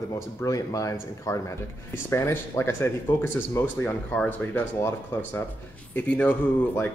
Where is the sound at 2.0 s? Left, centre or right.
Left.